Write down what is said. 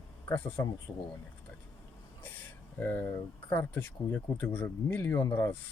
Каса самообслуговування, кстати. Карточку, яку ти вже мільйон раз.